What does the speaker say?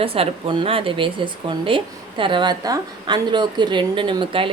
సరుపు ఉన్న అది వేసేసుకోండి. తర్వాత అందులోకి 2 నిమ్మకాయలు.